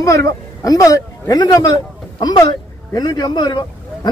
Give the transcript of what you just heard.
50 രൂപ, 50, 850, 50, 850 രൂപ.